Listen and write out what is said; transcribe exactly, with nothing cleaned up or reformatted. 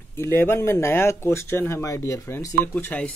Eleven में नया question है my dear friends, ये कुछ ऐसा।